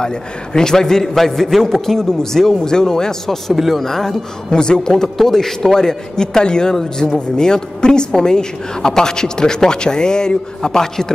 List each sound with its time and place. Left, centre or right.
0.0 s a man's voice: centre
3.5 s speech: centre
3.8 s a man's voice: centre
4.6 s a man's voice: centre